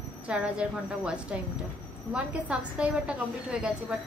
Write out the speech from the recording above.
4000 ঘন্টা ওয়াচ টাইমটা। 1K সাবস্ক্রাইবারটা complete হয়ে গেছে, বাট।